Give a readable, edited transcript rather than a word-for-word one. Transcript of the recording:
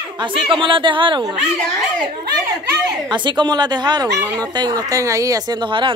Así como las dejaron. Así como las dejaron, no estén ahí haciendo jarana.